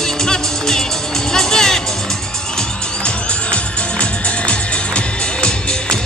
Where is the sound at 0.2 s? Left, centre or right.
Centre.